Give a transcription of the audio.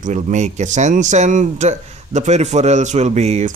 Will make a sense and the peripherals will be